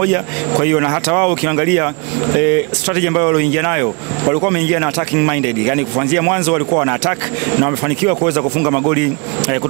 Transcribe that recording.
Kwa hiyo na hata wao ukiangalia strategy ambayo walioingia nayo, walikuwa wameingia na attacking minded, yani kuanzia mwanzo walikuwa wana attack na wamefanikiwa kuweza kufunga magoli.